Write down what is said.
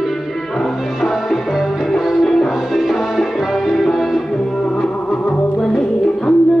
老关的旁。